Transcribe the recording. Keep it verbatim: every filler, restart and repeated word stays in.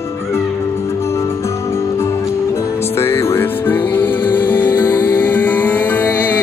Stay with me.